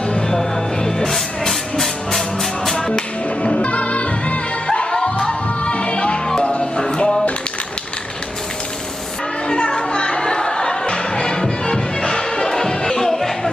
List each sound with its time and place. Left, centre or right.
0.3 s music: centre
2.7 s music: centre
3.5 s music: left
9.5 s music: left